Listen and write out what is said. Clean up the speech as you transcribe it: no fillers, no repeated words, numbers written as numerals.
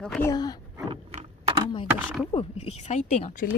Go here. Oh my gosh. Oh, exciting actually.